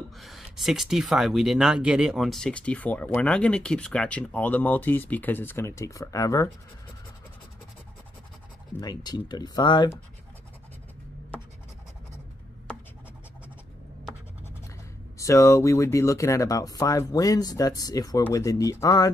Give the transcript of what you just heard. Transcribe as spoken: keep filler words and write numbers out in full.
sixty-five. We did not get it on sixty-four. We're not gonna keep scratching all the multis because it's gonna take forever. nineteen thirty-five. So we would be looking at about five wins. That's if we're within the odds.